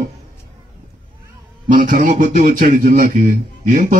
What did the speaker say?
మన కర్మ కొద్దీ వచ్చాడు ఈ జిల్లాకి. ఏం